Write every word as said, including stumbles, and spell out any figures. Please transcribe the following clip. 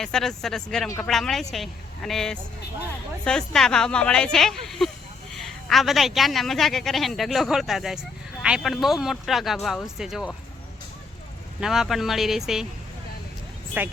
સરસ સરસ ગરમ કપડાં મળે છે અને સસ્તા ભાવમાં મળે છે. આ બધા ક્યારના મજાકે કરે છે ને ઢગલો ખોલતા જાય છે. અહીં પણ બહુ મોટા ગાભા હાઉસ છે, જુઓ, નવા પણ મળી રહેશે.